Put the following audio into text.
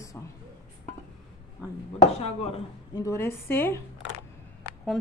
Só. Aí, vou deixar agora endurecer. Quando